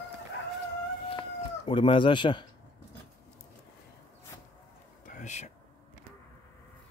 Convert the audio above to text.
Urmează așa. Așa.